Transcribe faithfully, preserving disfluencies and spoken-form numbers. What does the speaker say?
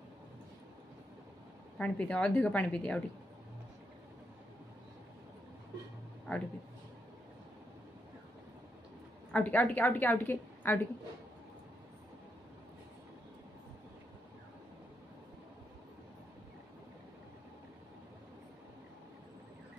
ପାଣି ପିଇଦେ, ଅଧିକ ପାଣି ପିଇଦେ, ଆଉ ଟିକେ, ଆଉ ଟିକେ, ଆଉ ଟିକେ, ଆଉ ଟିକେ, ଆଉ ଟିକେ, ଆଉ ଟିକେ, ଆଉ ଟିକେ।